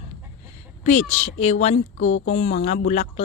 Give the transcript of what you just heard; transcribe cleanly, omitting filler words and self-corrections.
Peach. Ewan ko kung mga bulaklak.